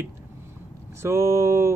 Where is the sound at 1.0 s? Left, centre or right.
Right.